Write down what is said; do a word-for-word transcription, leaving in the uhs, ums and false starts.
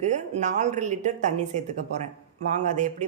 நாலரை லிட்டர் தண்ணி சேர்த்துக்க போகிறேன். வாங்க அதை எப்படி